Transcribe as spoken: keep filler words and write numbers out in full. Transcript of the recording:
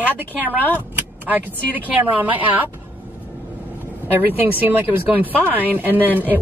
I had the camera. I could see the camera on my app. Everything seemed like it was going fine, and then it